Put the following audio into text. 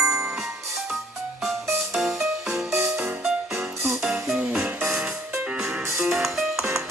Ok.